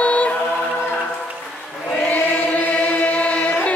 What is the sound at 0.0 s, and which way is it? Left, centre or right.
Music, left.